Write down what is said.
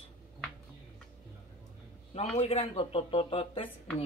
No muy grandototototes ni